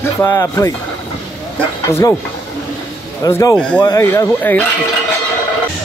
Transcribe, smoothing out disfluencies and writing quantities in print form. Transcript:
5 plate. Let's go. Let's go, boy. Hey, that's.